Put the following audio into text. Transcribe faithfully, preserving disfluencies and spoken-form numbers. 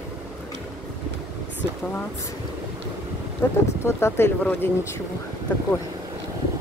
Ситуация. Вот этот вот отель вроде ничего такой.